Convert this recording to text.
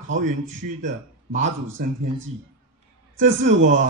桃园区的妈祖升天祭，这是我。